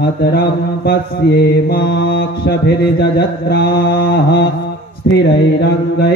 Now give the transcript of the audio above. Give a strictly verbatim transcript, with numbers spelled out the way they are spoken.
भद्रं पश्येमाक्षभिर्यजत्राः स्थिरैरङ्गैः।